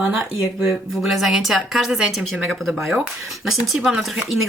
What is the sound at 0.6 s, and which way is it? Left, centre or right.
Speech, centre.